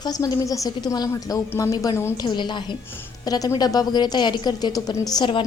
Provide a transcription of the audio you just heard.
ब्रेकफास्टमध्ये मी जसं की तुम्हाला म्हटलं, उपमा मी बनवून ठेवलेला आहे. तर आता मी डबा वगैरे तयारी करते, तोपर्यंत सर्वांना.